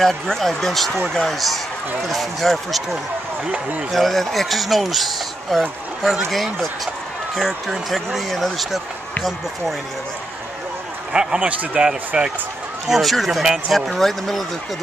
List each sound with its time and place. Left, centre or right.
0.0 s speech: centre
11.1 s a man's voice: centre
12.8 s speech: centre